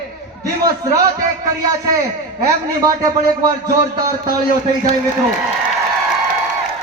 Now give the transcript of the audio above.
દિવસ રાત એક કર્યા છે, એમની માટે પણ એકવાર જોરદાર તાળીઓ થઈ જાય મિત્રો.